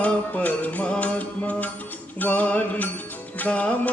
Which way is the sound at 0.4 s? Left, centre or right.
Left.